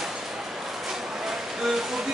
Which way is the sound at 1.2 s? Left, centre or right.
Centre.